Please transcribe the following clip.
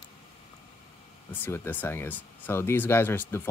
Let's see what this setting is. So these guys are default.